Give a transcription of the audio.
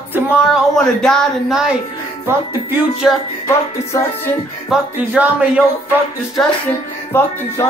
Tomorrow, I wanna die tonight. Fuck the future, fuck the stressing, fuck the drama, yo, fuck the stressing, fuck the.